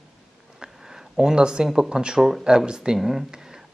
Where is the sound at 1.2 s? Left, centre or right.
Centre.